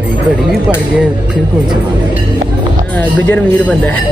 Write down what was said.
घड़ी भी पड़ जाए फिर कौन सी बात है। गुजर अमीर बंदा है।